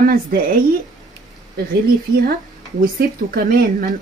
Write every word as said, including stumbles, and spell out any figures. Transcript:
خمس دقايق غلي فيها، وسبته كمان. من.